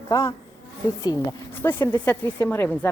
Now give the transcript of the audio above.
Суцільне. 178 гривень.